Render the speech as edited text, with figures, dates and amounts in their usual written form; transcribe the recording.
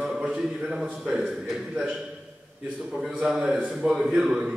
Właściwie nie wiadomo, co to jest. Jak widać, jest to powiązane symbole wielu religii.